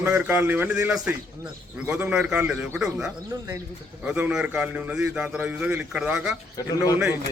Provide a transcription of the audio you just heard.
Nagar colony ఇవన్నీ దీనిలో వస్తాయి. ఇప్పుడు గౌతమ్ నగర్ కాలనీ లేదు, ఒకటే ఉందా? గౌతమ్ నగర్ కాలనీ ఉన్నది. దాని తర్వాత ఈ విధంగా ఇక్కడ దాకా ఎన్నో ఉన్నాయి.